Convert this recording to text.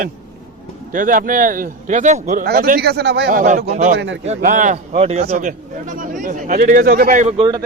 ঠিক আছে, আপনি ঠিক আছে? টাকা তো ঠিক আছে না ভাই, আমি একটু গুনতে পারি না আর কি। না, হ্যাঁ, ঠিক আছে, ওকে। আচ্ছা, ঠিক আছে, ওকে ভাই, গরুটা।